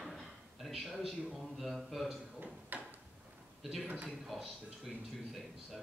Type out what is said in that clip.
And it shows you on the vertical the difference in costs between two things. So